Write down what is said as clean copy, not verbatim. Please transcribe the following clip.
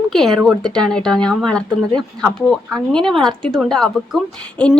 Care കൊടുത്തിട്ടാണ് കേട്ടോ ഞാൻ വളർത്തുന്നത്. അപ്പോൾ അങ്ങനെ വളർത്തിയതുകൊണ്ട് അവൾക്കും എന്നെ.